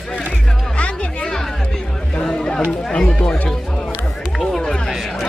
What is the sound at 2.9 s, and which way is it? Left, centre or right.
Chatter, centre.